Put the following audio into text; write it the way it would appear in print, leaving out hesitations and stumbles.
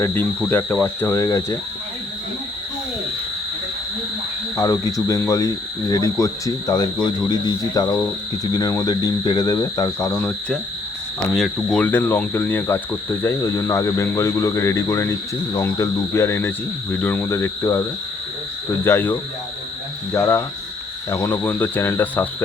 ডিম ফুটে একটা বাচ্চা হয়ে গেছে। আরও কিছু বেঙ্গলি রেডি করছি, তাদেরকেও ঝুড়ি দিয়েছি, তারাও কিছুদিনের মধ্যে ডিম পেড়ে দেবে। তার কারণ হচ্ছে আমি একটু golden long tail নিয়ে কাজ করতে চাই, ওই জন্য আগে বেঙ্গলিগুলোকে রেডি করে নিচ্ছি। লং টেল দু পেয়ার এনেছি, ভিডিওর মধ্যে দেখতে পাবে। তো যাই হোক, যারা এখনও পর্যন্ত চ্যানেলটা সাবস্ক্রাইব